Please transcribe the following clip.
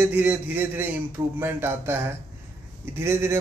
धीरे धीरे धीरे इम्प्रूवमेंट आता है, धीरे धीरे।